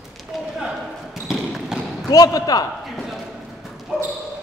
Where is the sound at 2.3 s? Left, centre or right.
Left.